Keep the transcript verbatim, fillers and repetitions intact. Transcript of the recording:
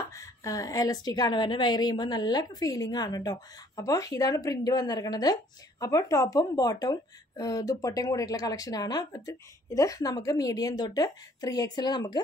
Elastic ആണ് വരുന്നത്. Wear ചെയ്യുമ്പോൾ നല്ല ഫീലിംഗ് ആണ് കേട്ടോ. അപ്പോൾ ഇതാണ് പ്രിൻറ്റ് വന്നിരിക്കണത്. അപ്പോൾ ടോപ്പും ബോട്ടവും ദുപ്പട്ടയും കൂടിയിട്ടുള്ള കളക്ഷനാണ്. ഇത് നമുക്ക് മീഡിയം തൊട്ട് ത്രീ എക്സിൽ നമുക്ക്.